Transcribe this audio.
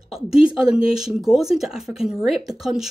These other nations goes into Africa and rape the country.